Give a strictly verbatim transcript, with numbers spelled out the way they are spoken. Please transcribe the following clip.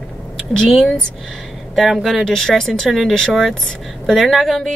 Jeans that I'm gonna distress and turn into shorts, but they're not gonna be